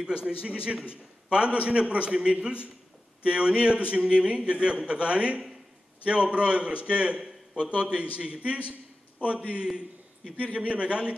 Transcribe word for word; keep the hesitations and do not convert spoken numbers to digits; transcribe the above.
Είπα στην εισήγησή τους. Πάντως είναι προς τιμή τους και αιωνία τους η μνήμη, γιατί έχουν πεθάνει και ο πρόεδρος και ο τότε εισηγητής, ότι υπήρχε μια μεγάλη